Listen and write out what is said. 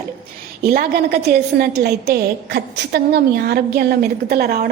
ఇలా గనక చేసినట్లయితే ఖచ్చితంగా మీ ఆరోగ్యంలో మెరుగుదల రావడం.